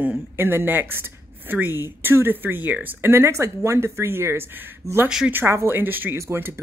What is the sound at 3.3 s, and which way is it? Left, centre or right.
A woman's voice, right.